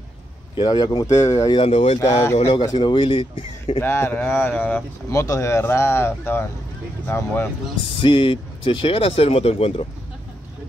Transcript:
Que había como ustedes ahí dando vueltas, como locos haciendo Willy. Claro, no. Motos de verdad, estaban buenos. Si se llegara a hacer el motoencuentro,